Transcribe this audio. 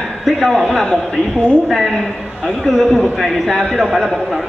Biết đâu ổng là một tỷ phú đang ẩn cư ở khu vực này thì sao, chứ đâu phải là một ông nào.